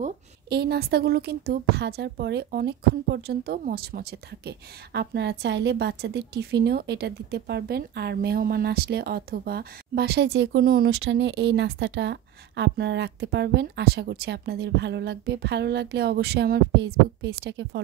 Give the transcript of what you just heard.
এই নাস্তাগুলো কিন্তু ভাজার পরে অনেকক্ষণ পর্যন্ত মচমচে থাকে। আপনারা চাইলে বাচ্চাদের টিফিনেও এটা দিতে পারবেন, আর মেহমান আসলে অথবা বাসায় যে কোনো অনুষ্ঠানে এই নাস্তাটা আপনারা রাখতে পারবেন। আশা করছি আপনাদের ভালো লাগবে। ভালো লাগলে অবশ্যই আমার ফেসবুক পেজটাকে ফলো।